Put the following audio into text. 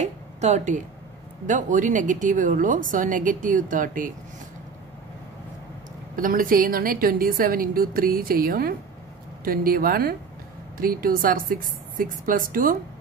30. ഇത് ഒരു നെഗറ്റീവേ ഉള്ളൂ, സോ നെഗറ്റീവ് 30. അപ്പം നമ്മൾ ചെയ്യുന്നുണ്ടെങ്കിൽ 27 ഇൻറ്റു 3 ചെയ്യും. 21, 3 2 are 6, 6 plus 2.